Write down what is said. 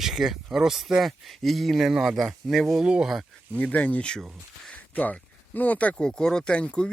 Росте, її не треба, не волога, ніде нічого. Так, ну отако коротенько.